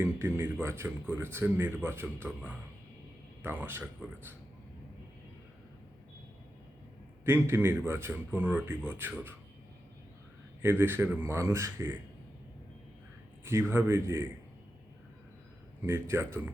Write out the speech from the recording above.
তিনটি নির্বাচন করেছে, নির্বাচন তো না, তামাশা করেছে। তিনটি নির্বাচন, 15টি বছর এদেশের মানুষকে কিভাবে যে নির্যাতন।